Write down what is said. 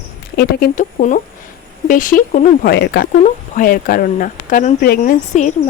এটা কিন্তু কোনো বেশি কোনো ভয়ের কারণ না, কারণ প্রেগনেন্সির।